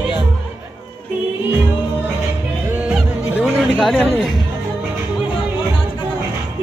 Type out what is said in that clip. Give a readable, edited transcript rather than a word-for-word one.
अरे उन्होंने निकाले।